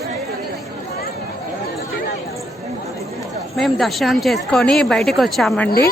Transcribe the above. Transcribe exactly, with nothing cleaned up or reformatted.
మేము దర్శనం చేసుకొని బయటకు వచ్చామండి.